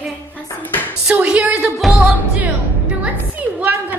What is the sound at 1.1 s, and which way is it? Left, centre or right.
Speech, centre.